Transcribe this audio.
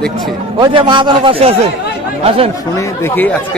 দেখছি। ওই যে মহাজন পাশে আছে, আসেন। শুনি দেখি আজকে।